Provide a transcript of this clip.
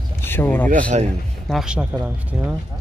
Шабона нархш накардам гуфтӣ, а?